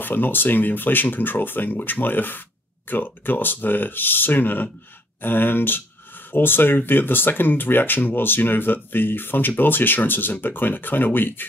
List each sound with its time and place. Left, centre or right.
0.0 s speech: left